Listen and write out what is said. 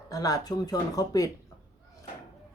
ตลาดชุมชนเขาปิด